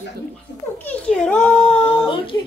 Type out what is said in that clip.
O que será? O que